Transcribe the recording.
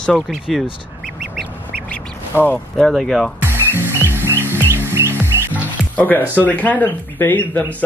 So confused. Oh, there they go. Okay, so they kind of bathe themselves.